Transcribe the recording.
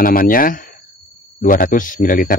Tanamannya 200 ml.